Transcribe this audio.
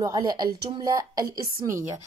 على الجملة الاسمية.